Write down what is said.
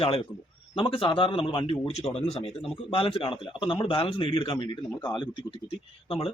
ആളെ വെക്കുമ്പോൾ നമുക്ക് സാധാരണ നമ്മൾ വണ്ടി ഓടിച്ച് തുടങ്ങുന്ന സമയത്ത് നമുക്ക് ബാലൻസ് കാണത്തില്ല. അപ്പോൾ നമ്മൾ ബാലൻസ് നേടിയെടുക്കാൻ വേണ്ടിയിട്ട് നമ്മൾ കാല് കുത്തി കുത്തി കുത്തി നമ്മൾ